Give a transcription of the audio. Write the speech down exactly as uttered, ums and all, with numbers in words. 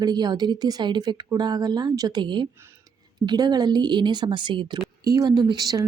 ಯಾವುದೇ ರೀತಿ side effect ಕೂಡ ಆಗಲ್ಲ. ಜೊತೆಗೆ ಗಿಡಗಳಲ್ಲಿ ಏನೇ ಸಮಸ್ಯೆ ಇದ್ದರೂ ಈ ಒಂದು ಮಿಕ್ಸ್ಚರ್.